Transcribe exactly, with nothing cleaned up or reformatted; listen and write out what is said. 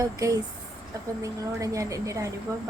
Guys, അപ്പം നിങ്ങളോട് ഞാൻ എന്റെ ഒരു അനുഭവം.